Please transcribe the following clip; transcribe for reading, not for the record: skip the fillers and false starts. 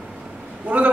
Burada.